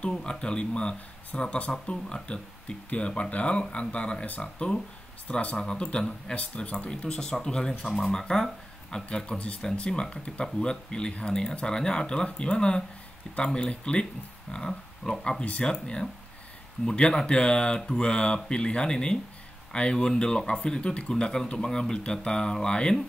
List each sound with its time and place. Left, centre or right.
0.2 s speech: centre